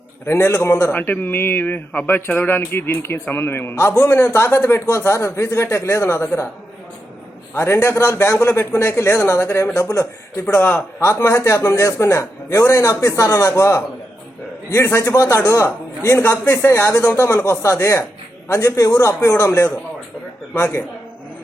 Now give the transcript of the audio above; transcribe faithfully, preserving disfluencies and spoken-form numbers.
రెండు నెలలకు ముందర. అంటే మీ అబ్బాయి చదవడానికి దీనికి సంబంధం ఏముంది? ఆ భూమి నేను తాకట్టు పెట్టుకోవాలి సార్, ఫీజు కట్టేకి లేదు నా దగ్గర. ఆ రెండు ఎకరాలు బ్యాంకులో పెట్టుకునేకి లేదు నా దగ్గర ఏమి డబ్బులు. ఇప్పుడు ఆత్మహత్య యత్నం చేసుకున్నా, ఎవరైనా అప్పిస్తారా నాకు? ఈడు చచ్చిపోతాడు, ఈయనకు అప్పిస్తే ఆ విధంతో మనకు వస్తుంది అని చెప్పి ఎవరు అప్పు ఇవ్వడం లేదు మాకే.